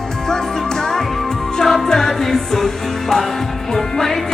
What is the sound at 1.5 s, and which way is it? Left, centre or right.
Music, centre.